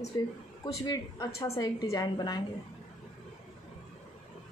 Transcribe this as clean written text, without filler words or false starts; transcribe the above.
इस पर कुछ भी अच्छा सा एक डिज़ाइन बनाएंगे।